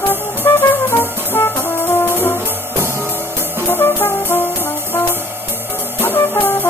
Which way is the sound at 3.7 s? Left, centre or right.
Left.